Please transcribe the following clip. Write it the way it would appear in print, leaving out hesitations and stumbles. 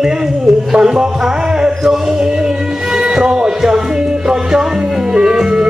នាងបានមកឯទ្រង់ត្រចាំងត្រចង់។